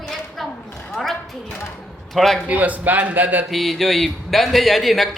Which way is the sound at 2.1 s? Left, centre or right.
Centre.